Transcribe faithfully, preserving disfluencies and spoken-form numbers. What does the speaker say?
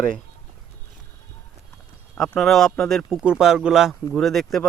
আপনারাও আপনাদের পুকুর পাড়গুলা ঘুরে দেখতে পারেন।